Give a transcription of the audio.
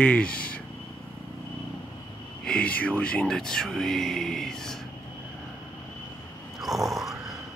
He's using the trees.